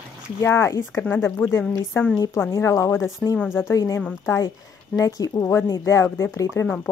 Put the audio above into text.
Ja iskrena da budem nisam ni planirala ovo da snimam, zato i nemam taj neki uvodni deo gde pripremam.